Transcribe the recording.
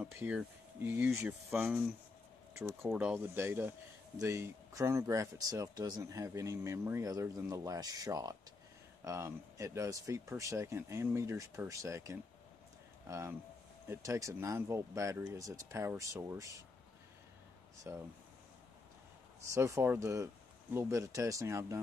Up here, you use your phone to record all the data. The chronograph itself doesn't have any memory other than the last shot. It does feet per second and meters per second. It takes a 9-volt battery as its power source. So far, the little bit of testing I've done